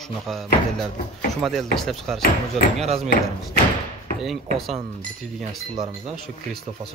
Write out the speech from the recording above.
Shunaqa modellarni, shu modelda ishlab chiqarishga mo'ljallangan razmerlarimiz. Eng oson bitadigan stollarimizdan shu kreslo.